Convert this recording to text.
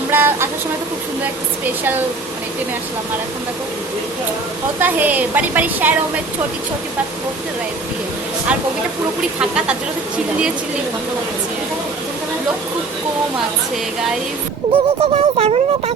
আমরা আসার সময় তো খুব সুন্দর একটা স্পেশাল মানে ট্রেনে আসলাম, আর এখন দেখো होता है बड़ी बड़ी शहरों में छोटी छोटी बात होते रहती है। আর বগিটা পুরোপুরি ফাঁকা, তার জন্য তো চিল্লিয়ে চিল্লিয়ে কথা বলছে। লোক খুব কম আছে গাইজ। দিদিকে গাইস এমন ভাবে।